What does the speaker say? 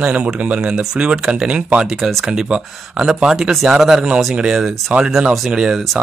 என்ன போட்டிருக்கேன் பாருங்க, இந்த fluid containing particles. கண்டிப்பாக அந்த பார்ட்டிகல்ஸ் யாராக தான் இருக்குன்னு அவசியம் கிடையாது, சாலிட் தான் அவசியம் கிடையாது.